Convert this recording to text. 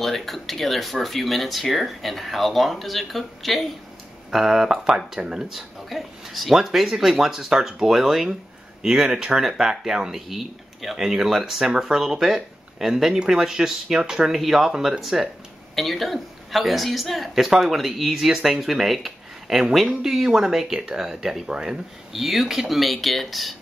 Let it cook together for a few minutes here. And how long does it cook, Jay? About 5 to 10 minutes. Okay. See, once it starts boiling, you're going to turn it back down the heat. Yep. And you're going to let it simmer for a little bit. And then you pretty much just, you know, turn the heat off and let it sit. And you're done. How easy is that? It's probably one of the easiest things we make. And when do you want to make it, Daddy Brian? You could make it.